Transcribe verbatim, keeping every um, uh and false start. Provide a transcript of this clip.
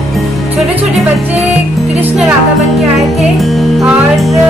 छोटे छोटे बच्चे कृष्ण राधा बन के आए थे और।